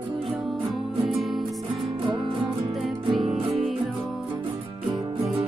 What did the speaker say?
Tú llores, como te pido que te